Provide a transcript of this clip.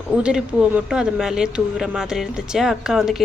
உதிரி பூவை மட்டும் அது மேலேயே தூவுற மாதிரி இருந்துச்சு. அக்கா வந்து.